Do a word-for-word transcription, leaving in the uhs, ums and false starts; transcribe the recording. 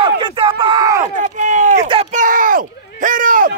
Get that ball! Get that ball! Hit him!